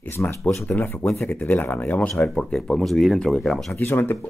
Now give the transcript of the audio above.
Es más, puedes obtener la frecuencia que te dé la gana. Ya vamos a ver por qué. Podemos dividir entre lo que queramos. Aquí solamente